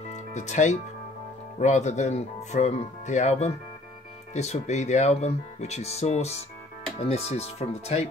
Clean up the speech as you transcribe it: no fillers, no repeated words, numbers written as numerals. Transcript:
the tape rather than from the album. This would be the album, which is source, and this is from the tape.